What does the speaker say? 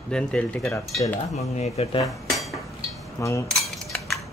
දැන් තෙල් ටික රත් වෙලා මං ඒකට.